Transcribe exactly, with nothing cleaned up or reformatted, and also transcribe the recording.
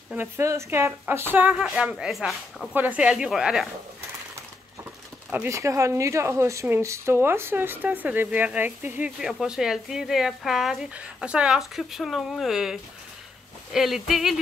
Den er fed, skat. Og så har jamen, altså, og prøv at se alle de rør der. Og vi skal holde nytår hos min store søster, så det bliver rigtig hyggeligt. Og prøv at se alle de der party. Og så har jeg også købt sådan nogle øh, L E D.